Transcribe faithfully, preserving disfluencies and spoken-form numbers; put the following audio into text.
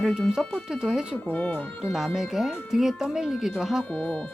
좀 서포트도 해주고 또 남에게 등에 떠밀리기도 하고.